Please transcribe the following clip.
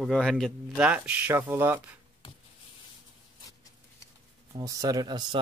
We'll go ahead and get that shuffled up. We'll set it aside.